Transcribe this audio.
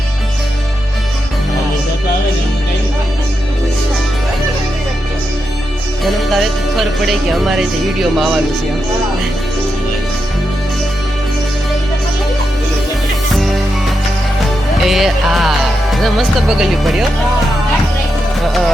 જન્મતા આવે તો ખબર પડે કે અમારે તે વિડીયોમાં આવવાનું છે એમ. એ આ મસ્ત પગલું પડ્યો.